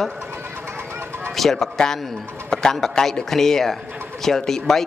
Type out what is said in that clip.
ខ្ជិលប្រកាន់ប្រកែកដូចគ្នាខ្ជិលទី3។